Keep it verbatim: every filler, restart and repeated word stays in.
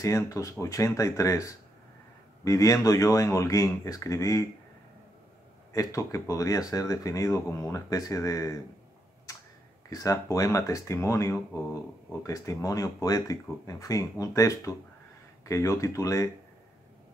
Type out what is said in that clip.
Ochenta y tres, viviendo yo en Holguín, escribí esto que podría ser definido como una especie de quizás poema testimonio o, o testimonio poético, en fin, un texto que yo titulé.